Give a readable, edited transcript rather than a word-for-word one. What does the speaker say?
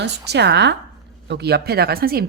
수치화 여기 옆에다가 선생님.